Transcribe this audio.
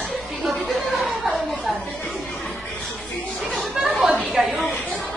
Dito na lang kayo kalimutan. Parang konti kayo.